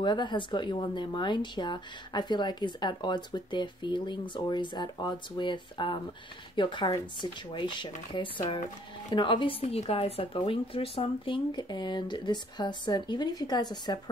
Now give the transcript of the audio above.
Whoever has got you on their mind here, I feel like is at odds with their feelings or is at odds with your current situation, okay? So, you know, obviously you guys are going through something, and this person, even if you guys are separated,